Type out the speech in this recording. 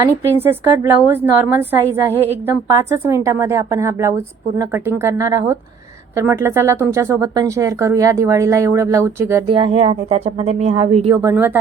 आणि princess cut blouse normal size आहे, एकदम 5च मिनिटामध्ये आपण हा ब्लाऊज पूर्ण कटिंग करणार आहोत. तर म्हटलं चला तुमच्यासोबत पण शेअर करूया. दिवाळीला एवढं ब्लाऊजची गर्दी आहे आणि त्याच्यामध्ये मी हा व्हिडिओ बनवत आहे.